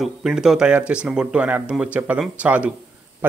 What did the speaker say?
పిండితో తయారు చేసిన బొట్టు అనే అర్థం వచ్చే పదం చాదు.